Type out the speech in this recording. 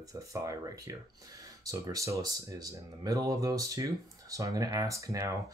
The thigh right here. So gracilis is in the middle of those two. So I'm going to ask now.